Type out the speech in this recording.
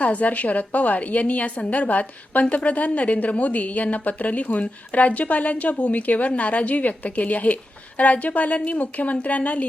खासदार शरद पवार यांनी या संदर्भात पंतप्रधान नरेंद्र मोदी यांना पत्र लिहून राज्यपालांच्या भूमिकेवर नाराजी व्यक्त केली आहे. राज्यपालांनी मुख्यमंत्र्यांना.